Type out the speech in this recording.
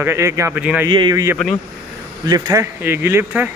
एक यहाँ पे जीना, ये अपनी लिफ्ट है, एक ही लिफ्ट है।